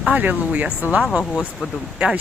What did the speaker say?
Алілуя! Слава Господу! А